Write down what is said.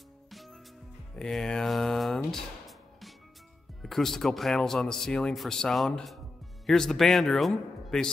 And acoustical panels on the ceiling for sound. Here's the band room.